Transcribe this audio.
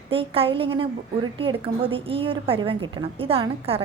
ദേ കയ്യിലിങ്ങനെ ഉരുട്ടിയെടുക്കുമ്പോൾ ഈ ഒരു പരുവം കിട്ടണം. ഇതാണ്.